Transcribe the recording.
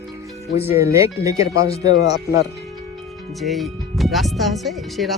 ওই যে লেকের পাশ দিয়ে আপনার যেই রাস্তা আছে সেই।